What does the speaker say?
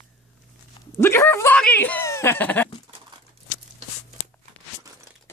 Look at her vlogging!